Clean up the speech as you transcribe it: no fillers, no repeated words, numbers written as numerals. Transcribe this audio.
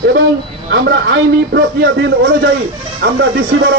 এবং আমরা আইনি প্রক্রিয়াধীন অনুযায়ী আমরা ডিসি।